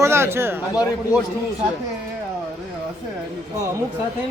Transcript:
બધા છે. અમારી પોસ્ટ શું છે? અમુક સાથે.